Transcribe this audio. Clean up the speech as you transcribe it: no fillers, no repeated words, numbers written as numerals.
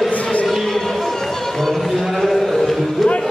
Dans la finale.